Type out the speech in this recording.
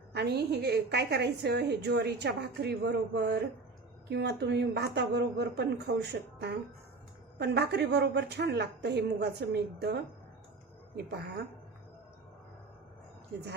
आणि हे काय करायचं, हे ज्वारीच्या भाकरीबरोबर किंवा तुम्ही भाताबरोबर पण खाऊ शकता, पण भाकरीबरोबर छान लागतं हे मुगाचं मेगदं. हे पहा, हे.